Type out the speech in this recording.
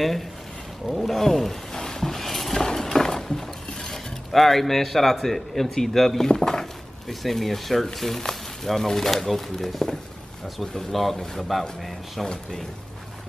Hold on. All right, man. Shout out to MTW. They sent me a shirt too. Y'all know we gotta go through this. That's what the vlog is about, man. Showing things.